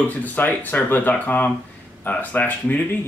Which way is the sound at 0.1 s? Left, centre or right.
Left.